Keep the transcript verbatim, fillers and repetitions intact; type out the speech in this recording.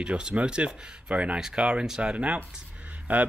Automotive. Very nice car inside and out. Uh,